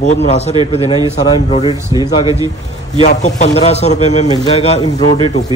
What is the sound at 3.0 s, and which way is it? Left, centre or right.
A man's voice, left.